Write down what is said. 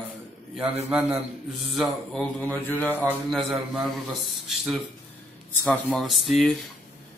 Yəni mənlə üz-üzə olduğuna görə Aqil Nəzərli məni burada sıxışdırıb çıxartmaq istəyir.